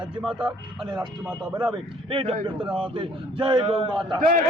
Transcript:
રાજ્યમાતા અને રાષ્ટ્રમાતા બનાવે એ જ અભ્યર્થના સાથે જય ગૌ માતા.